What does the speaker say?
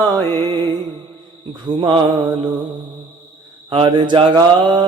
ঘুমালো আর জাগা।